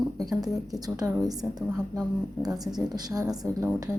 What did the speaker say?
এখান থেকে কিছুটা রয়েছে, তো ভাবলাম গাছে যেহেতু শাক আছে এগুলো উঠে।